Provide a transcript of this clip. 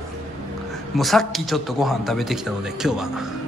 もうさっきちょっとご飯食べてきたので、今日は。